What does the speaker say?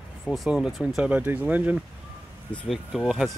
Four-cylinder twin turbo diesel engine. This vehicle has